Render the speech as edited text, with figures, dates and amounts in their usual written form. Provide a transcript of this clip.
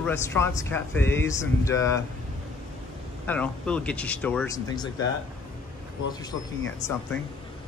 Restaurants, cafes, and I don't know, little gitchy stores and things like that. Walter's looking at something.